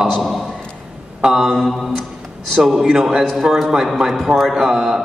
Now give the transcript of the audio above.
Awesome. So, you know, as far as my part,